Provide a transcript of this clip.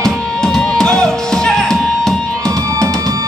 Oh, shit!